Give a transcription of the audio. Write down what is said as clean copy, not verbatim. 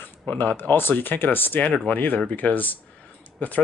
whatnot. Also, you can't get a standard one either because the thread